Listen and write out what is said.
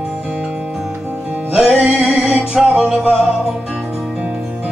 They traveled about.